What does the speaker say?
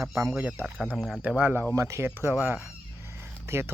ปั๊มก็จะตัดการทำงาน แต่ว่าเรามา test เพื่อว่า test.